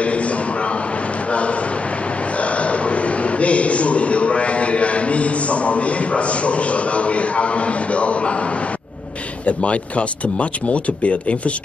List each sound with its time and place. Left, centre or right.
0.0 s a sound: left
1.3 s a man's voice: left
9.5 s a man's voice: left